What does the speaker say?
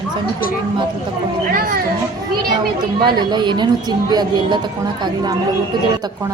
ಸಣ್ಣ ಕ್ಲಿಪ್ಪಿಂಗ್ ಮಾತ್ರ ತಗೊಂಡಿದ್ದೀನಿ ಅಷ್ಟೇ. ನಾವು ತುಂಬ ಅಲ್ಲೆಲ್ಲ ಏನೇನೋ ತಿಂದ್ವಿ, ಅದೆಲ್ಲ ತಗೊಳಕ್ಕಾಗಲಿಲ್ಲ. ಆಮೇಲೆ ಊಟದೆಲ್ಲ.